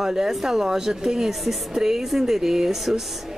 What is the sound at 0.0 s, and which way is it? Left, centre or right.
Speech, centre.